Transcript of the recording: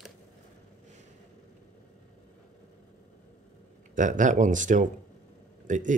That one's still,